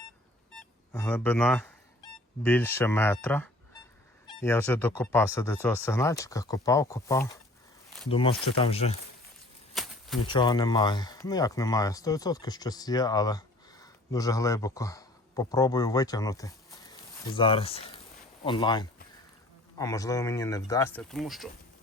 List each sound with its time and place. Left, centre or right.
0.5 s speech: centre
9.7 s a sound: centre
10.2 s speech: centre